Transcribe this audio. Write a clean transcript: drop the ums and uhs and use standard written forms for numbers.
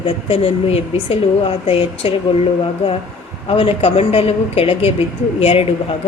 ದತ್ತನನ್ನು ಎಬ್ಬಿಸಲು ಆತ ಎಚ್ಚರಗೊಳ್ಳುವಾಗ ಅವನ ಕಮಂಡಲವು ಕೆಳಗೆ ಬಿದ್ದು ಎರಡು ಭಾಗ.